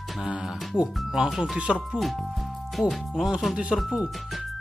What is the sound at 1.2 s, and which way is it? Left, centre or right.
Music, centre.